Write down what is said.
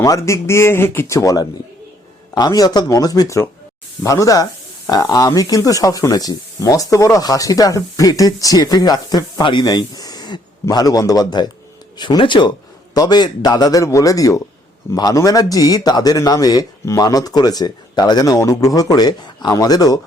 আমার দিক দিয়ে কিচ্ছু বলার নেই। আমি অর্থাৎ মনোজ মিত্র, ভানুদা, আমি কিন্তু সব শুনেছি। মস্ত বড় হাসিটা আর পেটে চেপে রাখতে পারি নাই। ভানু বন্দ্যোপাধ্যায়, শুনেছ? তবে দাদাদের বলে দিও, ভানু ব্যানার্জি তাদের নামে মানত করেছে, তারা যেন অনুগ্রহ করে আমাদেরও।